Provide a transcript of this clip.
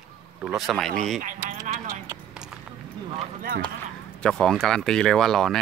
ดูรถสมัยนี้ เจ้าของการันตีเลยว่ารอแน่